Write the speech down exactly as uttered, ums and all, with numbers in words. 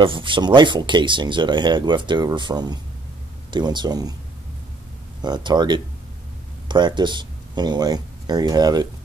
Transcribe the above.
Of some rifle casings that I had left over from doing some uh, target practice. Anyway, there you have it.